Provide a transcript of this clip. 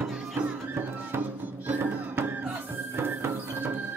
(no speech)